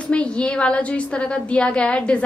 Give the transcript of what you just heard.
इसमें ये वाला जो इस तरह का दिया गया है डिजाइन।